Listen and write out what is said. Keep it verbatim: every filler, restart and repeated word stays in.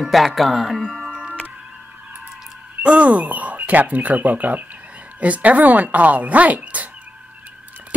Back on. Ooh, Captain Kirk woke up. Is everyone all right?